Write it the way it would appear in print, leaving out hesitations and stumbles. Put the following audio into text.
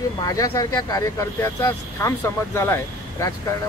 माझ्यासारख्या कार्यकर्त्याचा ठाम समज झाला आहे राजकारणामध्ये.